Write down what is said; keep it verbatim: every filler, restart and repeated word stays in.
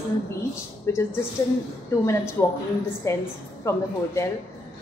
Beach, which is just in two minutes walking distance from the hotel.